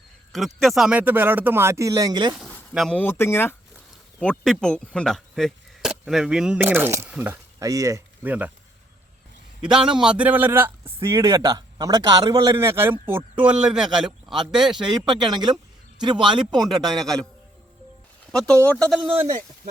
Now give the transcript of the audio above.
കൃത്യസമയത്ത് വിളവെടുത്ത് മാറ്റിയില്ലെങ്കിൽ മൂത്തിങ്ങനെ പൊട്ടിപ്പോവും. ഉണ്ടാ, ഇങ്ങനെ വിണ്ടിങ്ങനെ പോവും. ഉണ്ടാ, അയ്യേ, ഇത് കണ്ട, ഇതാണ് മധുരവെള്ളരിയുടെ സീഡ് കേട്ടാ. നമ്മുടെ കറിവെള്ളരിനേക്കാളും പൊട്ടുവെള്ളരിനേക്കാളും അതേ ഷേപ്പൊക്കെ ആണെങ്കിലും ഇച്ചിരി വലിപ്പമുണ്ട് കേട്ടോ അതിനേക്കാളും. അപ്പൊ തോട്ടത്തിൽ നിന്ന് തന്നെ.